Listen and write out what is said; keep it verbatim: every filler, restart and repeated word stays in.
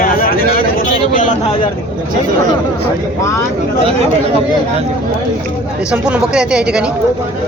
हे संपूर्ण बकरी आहेत या ठिकाणी.